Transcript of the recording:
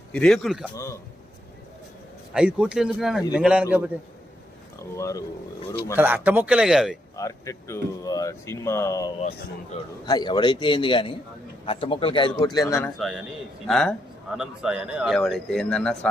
ఈ రేకులుకా 5 కోట్లు ఎందుకు నాన్న మింగడానికి? కాకపోతే వారు ఎవరు? కదా అట్ట మొక్కలే కావి. ఆర్కిటెక్ట్ సినిమా అతను ఉంటాడు. ఎవడైతే ఏంది కానీ అట్ట మొక్కలకి 5 కోట్లు ఏందన్నా? ఆనంద్ సాయి అని. ఆనంద్ సాయి అని. ఎవడైతే ఏందన్నా.